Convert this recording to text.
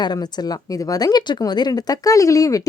ஆரம்பிச்சிடலாம். இது வதங்கிட்டு இருக்கும் போதே 2 தக்காளிகளையும் வெட்டி